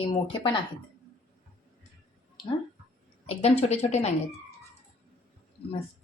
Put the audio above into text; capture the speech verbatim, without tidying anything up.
मोठे पण आहेत. हां, एकदम छोटे छोटे नाही आहेत. मस्त.